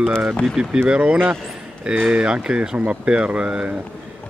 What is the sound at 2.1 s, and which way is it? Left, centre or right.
Speech, centre.